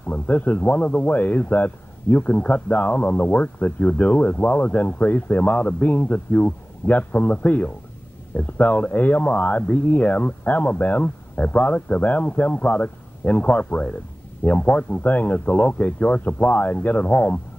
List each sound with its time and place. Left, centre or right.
0.0 s a man's voice: left